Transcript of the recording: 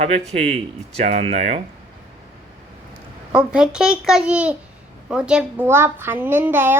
400K 있지 않았나요? 100K까지 어제 모아봤는데요.